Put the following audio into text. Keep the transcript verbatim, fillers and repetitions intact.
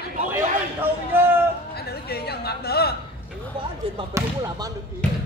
Anh đừng có chuyền cho thằng mập nữa. Ủa, quá chuyện mập thì không có làm ăn được gì.